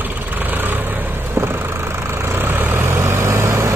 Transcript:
(no speech)